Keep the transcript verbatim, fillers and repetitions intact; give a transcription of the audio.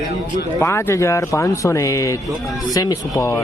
પાંચ હજાર પાંચસો ને એક, સેમી સુપર.